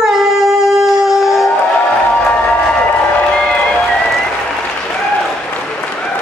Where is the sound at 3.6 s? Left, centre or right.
Centre.